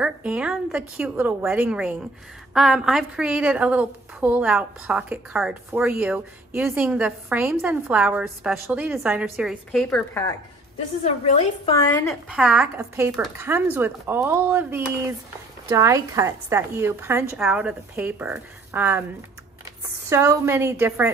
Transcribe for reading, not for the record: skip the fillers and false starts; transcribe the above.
And the cute little wedding ring. I've created a little pull-out pocket card for you using the Frames and Flowers Specialty Designer Series paper pack. This is a really fun pack of paper. It comes with all of these die cuts that you punch out of the paper. So many different